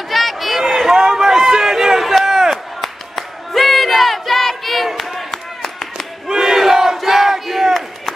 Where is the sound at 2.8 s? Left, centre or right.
Centre.